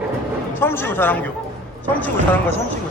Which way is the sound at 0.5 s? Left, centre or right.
Centre.